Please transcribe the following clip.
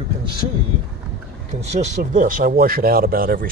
You can see consists of this. I wash it out about every